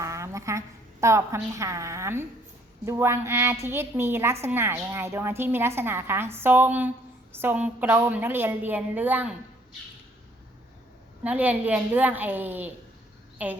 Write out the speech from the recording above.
3นะคะ ตอบคำถาม ดวงอาทิตย์มีลักษณะยังไง ดวงอาทิตย์มีลักษณะคะทรงกลมนักเรียนเรียนเรื่อง ไอ